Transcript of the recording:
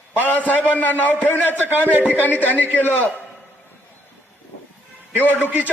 बाळासाहेबांना नाव ठेवण्याचं काम या ठिकाणी त्यांनी केलं. निवडणुकीच्या.